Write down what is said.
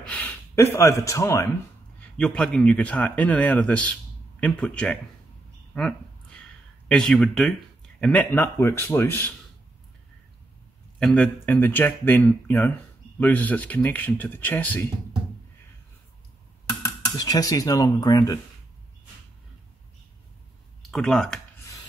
If over time you're plugging your guitar in and out of this input jack, right, as you would do, and that nut works loose, and the jack then, you know, loses its connection to the chassis, this chassis is no longer grounded. Good luck.